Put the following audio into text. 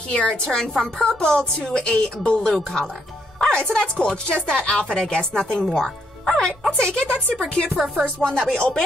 Here, it turned from purple to a blue color. All right, so that's cool. It's just that outfit, I guess, nothing more. All right, I'll take it. That's super cute for a first one that we open.